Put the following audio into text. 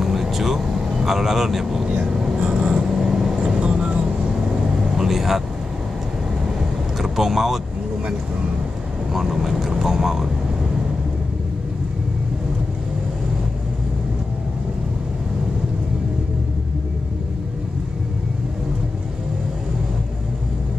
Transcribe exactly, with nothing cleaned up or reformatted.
Menuju alun-alun ya, Bu. Iya. Gerbong Maut. Melihat Gerbong Maut, Monumen Gerbong. Monumen Gerbong Maut.